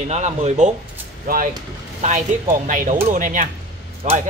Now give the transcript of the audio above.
Nó là 14. Rồi tay thiết còn đầy đủ luôn em nha. Rồi.